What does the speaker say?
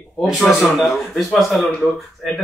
ವಿಶ್ವಾಸ ಉಂಡು. ವಿಶ್ವಾಸ ಉಂಡು.